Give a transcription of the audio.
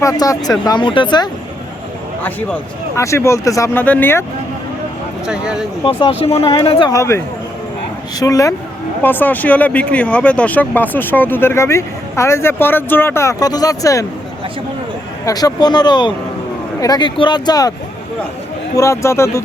চাচ্ছেন, দাম উঠেছে? 80 বলছে। 80 বলতেছে। আপনাদের নিয়ত? 85 মনে হয় না যে হবে। শুনলেন, 85 হলে বিক্রি হবে দর্শক, বাছুর সহ দুধের গাভি। আর এই যে পরের জোড়াটা কত যাচ্ছেন? 115। এটা কি কুরাত জাত? কুরাত জাতের দুধ।